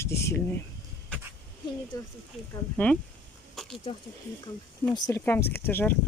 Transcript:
Сильные. И не то, что в Соликамске. Не то, что в Соликамске. Ну, в Соликамске-то жарко.